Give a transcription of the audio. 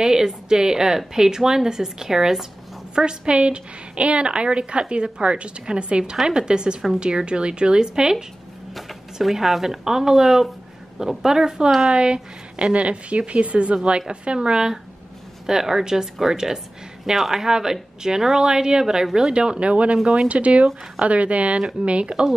Is page one. This is Kara's first page, and I already cut these apart just to kind of save time, but this is from Dear Julie Julie's page. So we have an envelope, little butterfly, and then a few pieces of like ephemera that are just gorgeous. Now I have a general idea, but I really don't know what I'm going to do other than make a